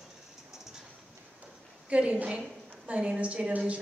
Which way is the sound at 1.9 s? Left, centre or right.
Right.